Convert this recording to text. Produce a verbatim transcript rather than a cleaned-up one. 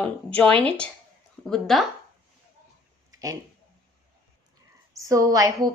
Join it with the end. So I hope.